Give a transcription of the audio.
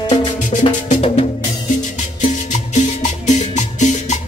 (no speech)